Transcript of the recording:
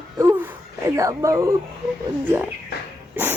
Enak bau. Unsa.